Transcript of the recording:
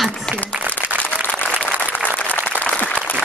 Grazie.